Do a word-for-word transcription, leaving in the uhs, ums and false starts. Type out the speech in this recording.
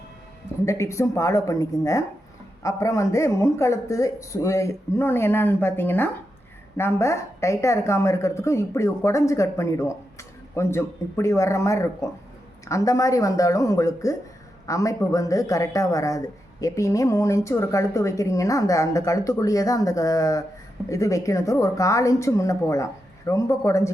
இந்த டிப்ஸும் ஃபாலோ பண்ணிக்கோங்க. அப்புறம் வந்து முன்கழுத்து இன்னொன்று என்னன்னு பார்த்தீங்கன்னா, நம்ம டைட்டாக இருக்காமல் இருக்கிறதுக்கு இப்படி குடஞ்சி கட் பண்ணிவிடுவோம். கொஞ்சம் இப்படி வர்ற மாதிரி இருக்கும். அந்த மாதிரி வந்தாலும் உங்களுக்கு அமைப்பு வந்து கரெக்டாக வராது. எப்பயுமே மூணு இன்ச்சு ஒரு கழுத்து வைக்கிறீங்கன்னா அந்த அந்த கழுத்துக்குள்ளேயே தான் அந்த இது வைக்கணும் தவிர ஒரு கால் இன்ச்சு முன்னே போகலாம். ரொம்ப குடஞ்சி.